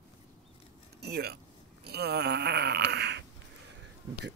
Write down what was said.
Yeah. Okay.